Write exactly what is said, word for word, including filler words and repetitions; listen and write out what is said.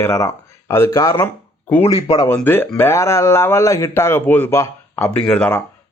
அது காரணம் கூலி படம் வந்து வேற லெவலில் ஹிட் ஆக போகுதுப்பா அப்படிங்கிறதானா.